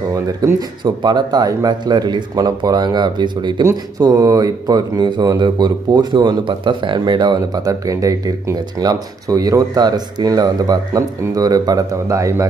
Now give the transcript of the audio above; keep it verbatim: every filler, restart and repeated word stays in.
வந்திருக்கு. ஸோ படத்தை ஐமேக்ஸில் ரிலீஸ் பண்ண போகிறாங்க அப்படின்னு சொல்லிட்டு ஸோ இப்போ ஒரு நியூஸும் வந்து ஒரு போஸ்ட்டும் வந்து பார்த்தா ஃபேன்மேடாக வந்து பார்த்தா ட்ரெண்ட் ஆகிட்டு இருக்குங்க வச்சுங்களா. ஸோ இருபத்தாறு ஸ்க்ரீனில் வந்து பார்த்தோன்னா இந்த ஒரு படத்தை வந்து ஐமேக்ஸ்.